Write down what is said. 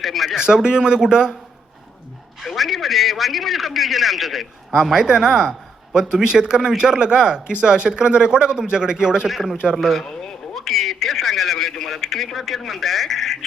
साहेब माझ्या. सब डिव्हिजनमध्ये कुठं? वांगीमध्ये सब डिव्हिजन आहे आमचं साहेब. हां, माहीत आहे ना, पण तुम्ही शेतकऱ्यांना विचारलं का की शेतकऱ्यांचा रेकॉर्ड आहे का तुमच्याकडे की एवढ्या शेतकऱ्यांना विचारलं? हो की, तेच सांगायला लागलोय तुम्हाला. तुम्ही पुन्हा तेच म्हणताय.